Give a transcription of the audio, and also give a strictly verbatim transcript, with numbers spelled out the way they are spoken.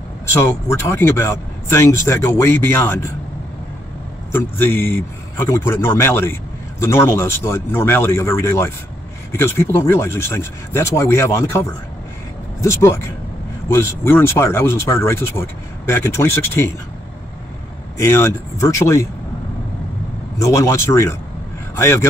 So we're talking about things that go way beyond the, the how can we put it, normality, the normalness, the normality of everyday life. Because people don't realize these things. That's why we have on the cover. This book was, we were inspired, I was inspired to write this book back in twenty sixteen. And virtually no one wants to read it. I have given